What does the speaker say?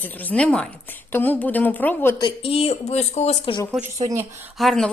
Друзі, немає. Тому будемо пробувати і обов'язково скажу, хочу сьогодні гарно.